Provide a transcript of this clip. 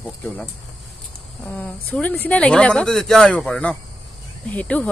ঘপককে ওলাম? অ, চোৰ নিচিনাই লাগিলে আকৌ। ঘৰৰ মানুহতো যেতিয়া আহিব পাৰে ন। সেইটো।